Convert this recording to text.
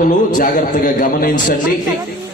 జాగ్రత్తగా గమనించండి.